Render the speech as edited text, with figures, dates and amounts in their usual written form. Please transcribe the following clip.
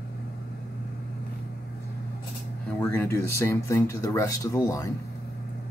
And we're going to do the same thing to the rest of the line.